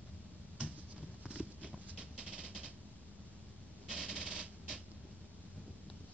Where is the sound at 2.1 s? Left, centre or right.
Right.